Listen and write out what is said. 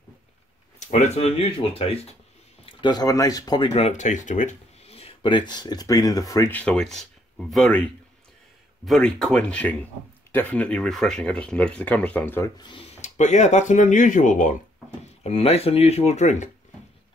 Well, it's an unusual taste. It does have a nice pomegranate taste to it, but it's been in the fridge, so it's very, very quenching. Definitely refreshing. I just nudged the camera stand, sorry. But yeah, that's an unusual one. A nice unusual drink.